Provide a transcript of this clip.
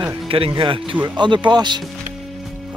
Getting to an underpass.